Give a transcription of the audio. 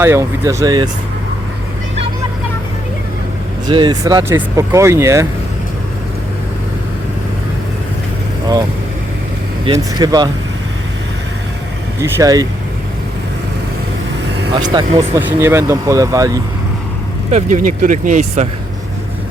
Widzę, że jest raczej spokojnie. O, więc chyba dzisiaj aż tak mocno się nie będą polewali. Pewnie w niektórych miejscach.